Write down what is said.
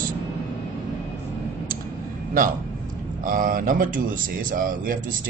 Now, number 2 says we have to state.